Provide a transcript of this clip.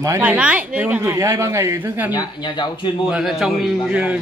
Thoải mái. Thế con gửi 2-3 ngày thức ăn. Nhà cháu chuyên môn trong.